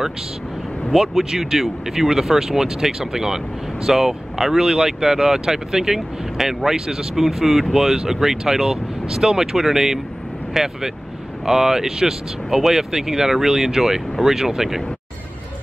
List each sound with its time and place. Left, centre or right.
0.9 s speech: centre